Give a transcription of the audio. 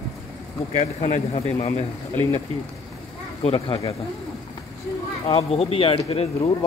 वो कैद खाना जहाँ पे इमाम अली नकी को रखा गया था, आप वो भी ऐड करें ज़रूर।